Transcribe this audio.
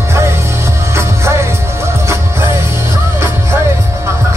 Hey, hey, hey, hey.